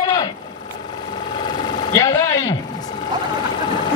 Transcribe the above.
Ya za a yi?